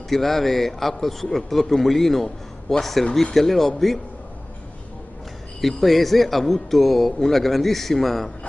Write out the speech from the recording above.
Tirare acqua al proprio mulino o asserviti alle lobby, il paese ha avuto una grandissima